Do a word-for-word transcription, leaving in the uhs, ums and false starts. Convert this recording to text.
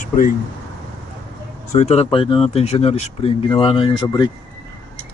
Spring. So ito, nagpalit na ng tensioner spring. Ginawa na yung sa brake.